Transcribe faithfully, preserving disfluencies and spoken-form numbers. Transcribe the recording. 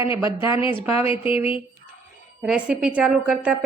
અને બધાને જ ભાવે તેવી. રેસીપી ચાલુ કરતાં.